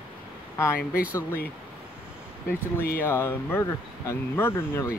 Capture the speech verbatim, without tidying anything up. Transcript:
I'm basically, basically, uh, murder, uh, murder nearly.